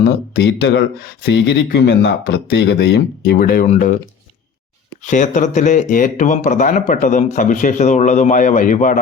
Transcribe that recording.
തീറ്റകൾ സ്വീകരിക്കുമെന്ന പ്രത്യേകതയും ഇവിടെയുണ്ട്. ക്ഷേത്രത്തിലെ ഏറ്റവും പ്രധാനപ്പെട്ടതും സവിശേഷത ഉള്ളതുമായ വഴിപാടാണ്.